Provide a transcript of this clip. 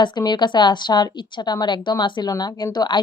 আজকে মেয়ের কাছে আসার ইচ্ছাটা আমার একদম আসিল না, কিন্তু।